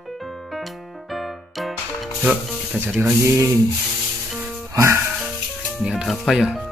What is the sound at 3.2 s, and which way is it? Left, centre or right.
Sanding, right.